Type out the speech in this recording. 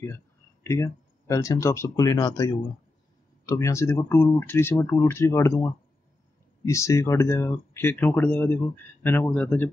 किया, ठीक है। एलसीएम तो आप सबको लेना आता ही होगा। तो अब यहाँ से देखो 2√3 से मैं 2√3 काट दूंगा, इससे ही कट जाएगा। क्यों कट जाएगा, देखो मैंने आपको बताया था जब।